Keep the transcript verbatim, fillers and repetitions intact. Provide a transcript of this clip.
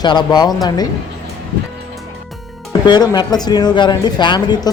చాలా బాగుందండి. పేరు మెట్ల శ్రీను గారండి. ఫ్యామిలీతో.